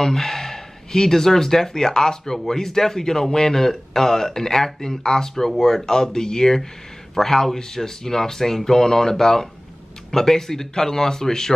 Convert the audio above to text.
He deserves definitely an Oscar award. He's definitely gonna win an acting Oscar award of the year for how he's just, you know what I'm saying, going on about. But basically, to cut a long story short,